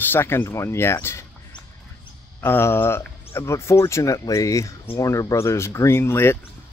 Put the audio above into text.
Second one yet. But fortunately, Warner Brothers greenlit.